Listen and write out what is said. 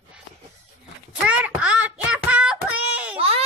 Turn off your phone, please! What?